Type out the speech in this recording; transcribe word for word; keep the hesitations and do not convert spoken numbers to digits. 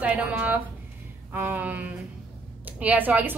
Item off. Um, yeah, so I guess.